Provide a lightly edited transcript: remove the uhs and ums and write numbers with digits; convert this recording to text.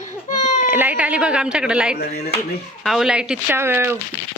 Light आली बघ आमच्याकडे लाईट. अहो, लाईट इतका वेळ.